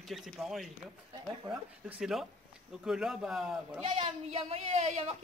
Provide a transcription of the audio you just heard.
Avec ses parents et les gars. Bref, voilà. Donc c'est là. Donc là, bah voilà. Il y a marqué.